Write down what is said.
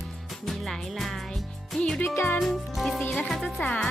มีหลายลาย มีอยู่ด้วยกันกี่สีนะคะจ๊ะจ๋า